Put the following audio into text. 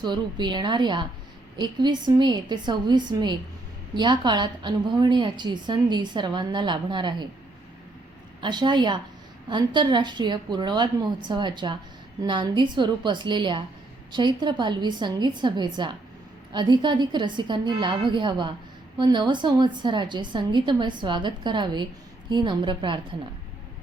स्वरूप येणाऱ्या 21 मे ते 26 मे या काळात अनुभवण्याची संधी सर्वांना लाभणार आहे. अशा या आंतरराष्ट्रीय पूर्णवाद महोत्सवाच्या नांदी स्वरूप असलेल्या चैत्र पालवी संगीत सभेचा अधिकाधिक रसिकांनी लाभ घ्यावा व नवसंवत्सराचे संगीतमय स्वागत करावे ही नम्र प्रार्थना.